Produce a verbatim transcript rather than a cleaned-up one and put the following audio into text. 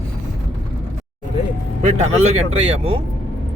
ఇప్పుడు టనల్లోకి ఎంటర్ అయ్యాము.